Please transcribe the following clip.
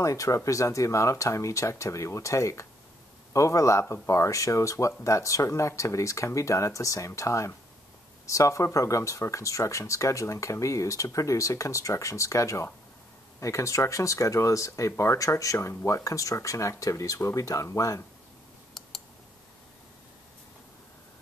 To represent the amount of time each activity will take. Overlap of bars shows that certain activities can be done at the same time. Software programs for construction scheduling can be used to produce a construction schedule. A construction schedule is a bar chart showing what construction activities will be done when.